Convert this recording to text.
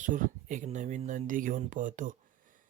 एक नवीन नंदी घेऊन पळतो.